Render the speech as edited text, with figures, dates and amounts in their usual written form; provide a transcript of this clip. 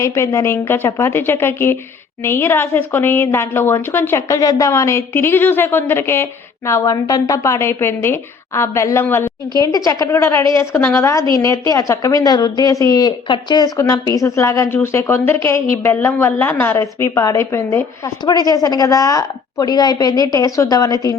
అయిపోయిందని ఇంకా చపాతీ చెక్కకి నెయ్యి రాసేసుకొని దాంట్లో వంచుకొని చెక్కలు చేద్దామని తిరిగి చూసే కొందరికే నా వంటంతా పాడైపోయింది ఆ బెల్లం వల్ల. ఇంకేంటి, చెక్కను కూడా రెడీ చేసుకుందాం కదా. దీన్ని ఎత్తి ఆ చెక్క మీద రుద్దేసి కట్ చేసుకుందాం పీసెస్ లాగా చూసే కొందరికే ఈ బెల్లం వల్ల నా రెసిపీ పాడైపోయింది. కష్టపడి చేశాను కదా, పొడిగా అయిపోయింది. టేస్ట్ చూద్దామని.